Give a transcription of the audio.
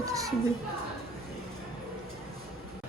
Собі.